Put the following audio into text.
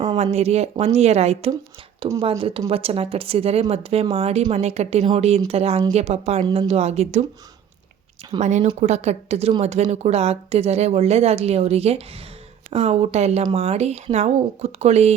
1 year ಆಯಿತು. ತುಂಬ ಅಂದರೆ ತುಂಬ ಚೆನ್ನಾಗಿ ಕಟ್ಸಿದ್ದಾರೆ. ಮದುವೆ ಮಾಡಿ ಮನೆ ಕಟ್ಟಿ ನೋಡಿ ಅಂತಾರೆ, ಹಾಗೆ ಪಾಪ ಅಣ್ಣಂದು ಆಗಿದ್ದು. ಮನೆಯೂ ಕೂಡ ಕಟ್ಟಿದ್ರು, ಮದುವೆನೂ ಕೂಡ ಆಗ್ತಿದ್ದಾರೆ. ಒಳ್ಳೆಯದಾಗಲಿ ಅವರಿಗೆ. ಊಟ ಎಲ್ಲ ಮಾಡಿ ನಾವು ಕುತ್ಕೊಳ್ಳಿ.